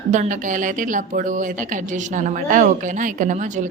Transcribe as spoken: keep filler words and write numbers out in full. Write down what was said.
దొండకాయలు అయితే ఇట్లా పొడవు అయితే కట్ చేసిన అనమాట, ఓకేనా. ఇక్కడనేమో జీలకర్ర.